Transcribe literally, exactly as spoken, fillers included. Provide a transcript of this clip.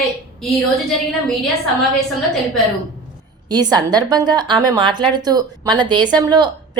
ఈ రోజు జరిగిన మీడియా సమావేశంలో తెలిపారు. ఈ సందర్భంగా ఆమె మాట్లాడుతూ, మన దేశంలో.